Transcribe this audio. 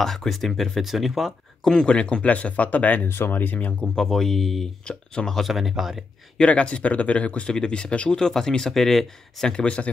queste imperfezioni qua. Comunque nel complesso è fatta bene, insomma, ditemi anche un po' voi, cioè, insomma, cosa ve ne pare. Io ragazzi spero davvero che questo video vi sia piaciuto, fatemi sapere se anche voi state